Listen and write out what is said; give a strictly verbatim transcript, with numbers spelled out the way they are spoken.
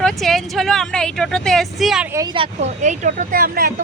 Change হলো, আমরা এই টোটোতে এসেছি। আর এই দেখো, এই টোটোতে আমরা এত।